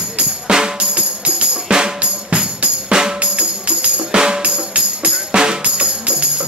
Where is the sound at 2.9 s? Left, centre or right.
Right.